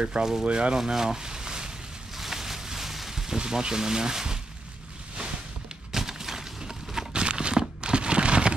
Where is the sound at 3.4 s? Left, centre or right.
Right.